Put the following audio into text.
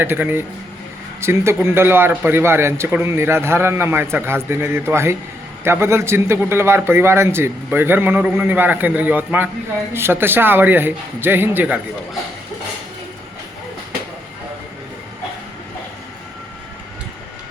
या ठिकाणी चिंतकुंडलवार परिवार यांच्याकडून निराधारांना मायचा घास देण्यात येतो आहे. त्याबद्दल चिंतकुंडलवार परिवारांचे बैघर मनोरुग्ण निवारा केंद्र यवतमाळ शतशः आभारी आहे. जय हिंद, जय गाडगे बाबा.